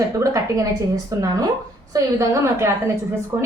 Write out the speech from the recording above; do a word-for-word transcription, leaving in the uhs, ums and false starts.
Shirt కూడా cutting అనేది చేస్తున్నాను. సో ఈ విధంగా మన క్లాత్ అనేది చూసేసుకొని.